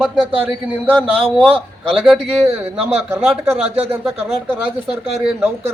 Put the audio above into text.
9ನೇ ತಾರೀಕಿನಿಂದ ನಾವು ಕಲಘಟಗಿ ನಮ್ಮ ಕರ್ನಾಟಕ ರಾಜ್ಯಾದ್ಯಂತ ಕರ್ನಾಟಕ ರಾಜ್ಯ ಸರ್ಕಾರಿ ನೌಕರ.